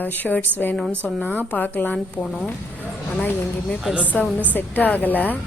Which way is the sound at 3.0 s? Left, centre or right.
Left.